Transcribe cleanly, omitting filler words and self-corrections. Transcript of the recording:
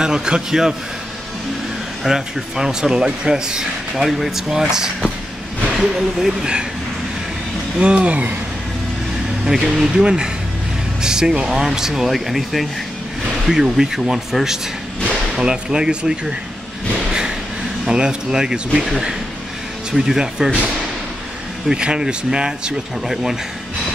That'll cook you up right after your final set of leg press, body weight squats, heel elevated. Oh. And again, when you're doing single arm, single leg, anything, do your weaker one first. My left leg is weaker. My left leg is weaker. So we do that first. Then we kind of just match it with my right one.